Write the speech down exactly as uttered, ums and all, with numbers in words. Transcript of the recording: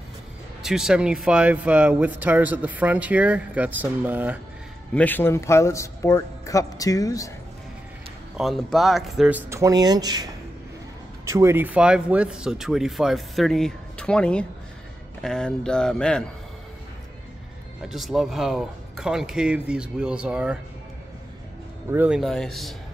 two seventy-five uh, with tires at the front here. Got some uh, Michelin Pilot Sport Cup twos. On the back, there's twenty inch two eighty-five width, so two eighty-five thirty twenty. And uh, man, I just love how concave these wheels are. Really nice.